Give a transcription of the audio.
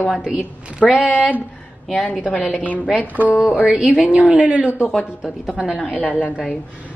Want to eat bread. Yan, dito ko ilalagay yung bread ko. Or even yung niluluto ko dito, dito ko na lang ilalagay.